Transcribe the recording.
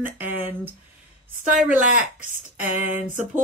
And stay relaxed and support.